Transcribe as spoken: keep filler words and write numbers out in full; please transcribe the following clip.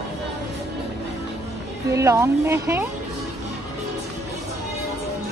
ये लॉन्ग में है।